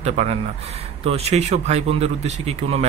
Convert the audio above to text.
পারেন না। তো সেই সব ভাই বোনদের উদ্দেশ্যে কি কোনো